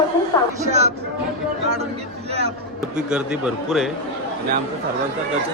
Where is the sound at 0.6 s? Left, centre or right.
Centre.